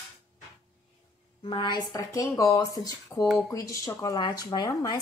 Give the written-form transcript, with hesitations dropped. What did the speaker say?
Mas pra quem gosta de coco e de chocolate, vai amar.